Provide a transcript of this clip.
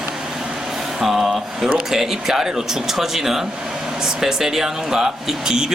이렇게 잎이 아래로 축 처지는 스페세리아눔과 잎이.